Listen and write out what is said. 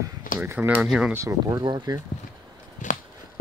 We come down here on this little boardwalk here.